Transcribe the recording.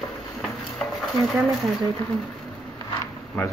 Tem até a metade aí, tá bom. Mais.